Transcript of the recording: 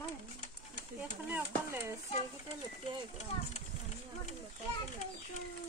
এইখনে অকল সেইকেইটা লেটিয়াই।